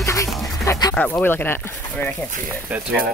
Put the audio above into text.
All right, what are we looking at? I mean, I can't see it. That tall.